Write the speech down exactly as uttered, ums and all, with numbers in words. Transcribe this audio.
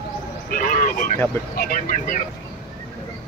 Cab. Appointment ಬೇಡ.